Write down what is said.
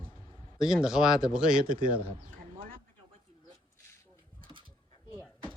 ได้ยินแต่เขาว่าแต่บ่เคยเฮ็ดจักเทื่อนะครับ คันหมอลำเขาเจ้าบ่กินเบิด อิหยัง